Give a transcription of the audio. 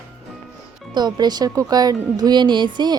তো pressure cooker ধুয়ে নিয়েছি।